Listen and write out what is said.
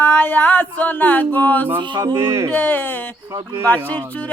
আছো না গো ছুটে, বাঁশির সুরে।